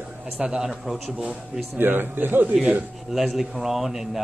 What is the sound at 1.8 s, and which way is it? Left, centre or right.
Speech, right.